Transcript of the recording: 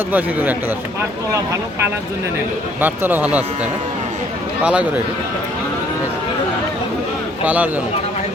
বয়সী গরু একটা দর্শক। পাটতলা ভালো, পালার জন্য নেবে। বাটতলা ভালো আছে, তাই না? পালা করে এটি পালার জন্য।